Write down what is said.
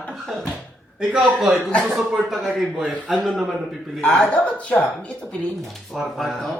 Ikaw, Koy, kung susuporta ka kay Boy, ano naman ang pipiliin? Ah, dapat siya. Ito piliin niya. Kwarta.